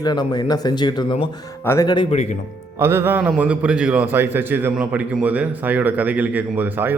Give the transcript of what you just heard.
நம்ம என்ன செஞ்சுக்கிட்டு இருந்தோமோ அதை கடைபிடிக்கணும். அதை தான் நம்ம வந்து புரிஞ்சுக்கிறோம். சாய் சச்சரிதம்லாம் படிக்கும்போது, சாயோட கதைகள் கேட்கும்போது, சாய்.